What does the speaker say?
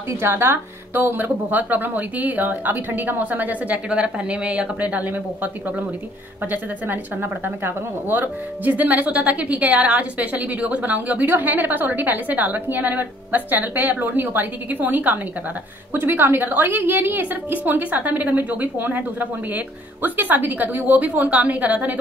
ही ज्यादा, तो मेरे को बहुत प्रॉब्लम हो रही थी। अभी ठंडी का मौसम है, जैसे जैकेट वगैरह पहनने में या कपड़े डालने में बहुत ही प्रॉब्लम हो रही थी, पर जैसे जैसे मैनेज करना पड़ता है, मैं क्या करूँ। और जिस दिन मैंने सोचा था कि ठीक है यार आज स्पेशली वीडियो कुछ बनाऊंगी, और वीडियो है मेरे पास ऑलरेडी पहले से डाल रखी है मैंने, बस चैनल पे अपलोड नहीं हो पा रही थी क्योंकि फोन ही काम नहीं कर रहा था, कुछ भी काम नहीं कर रहा था। और ये नहीं है सिर्फ इस फोन के साथ है, मेरे घर में जो भी फोन है, दूसरा फोन भी है एक, उसके साथ भी दिक्कत हुई, वो भी फोन काम नहीं कर रहा था, नहीं तो।